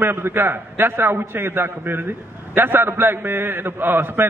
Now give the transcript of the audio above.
Commandments of God. That's how we change our community. That's how the black man and the Spanish.